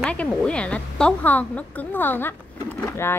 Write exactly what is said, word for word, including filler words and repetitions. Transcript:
Mấy cái mũi này nó tốt hơn, nó cứng hơn á. Rồi.